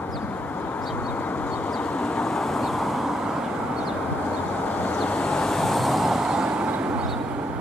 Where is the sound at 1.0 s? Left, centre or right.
Left.